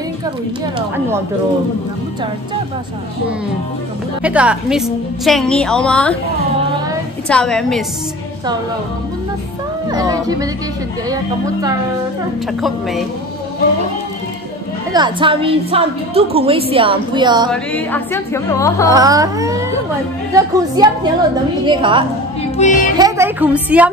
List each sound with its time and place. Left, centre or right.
0.7 s a woman's voice: centre
4.2 s a woman's voice: centre
7.2 s a woman's voice: centre
9.8 s a woman's voice: centre
12.6 s a woman's voice: centre
14.9 s a woman's voice: centre
17.5 s speech: centre
18.9 s a woman's voice: centre
22.6 s music: left
22.9 s a woman's voice: centre